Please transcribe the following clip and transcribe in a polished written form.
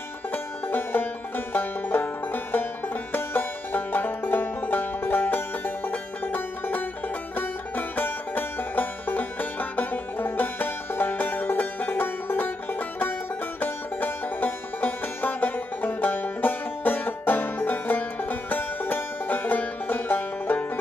(no speech)